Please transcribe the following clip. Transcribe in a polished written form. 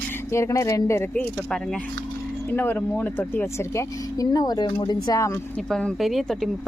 ஏற்கனவே 2 இருக்குது. இப்போ பாருங்கள், இன்னும் ஒரு 3 தொட்டி வச்சுருக்கேன். இன்னும் ஒரு முடிஞ்சால் இப்போ பெரிய தொட்டி.